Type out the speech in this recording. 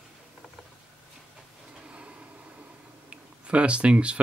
First things